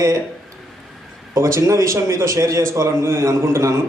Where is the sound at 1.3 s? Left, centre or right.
Right.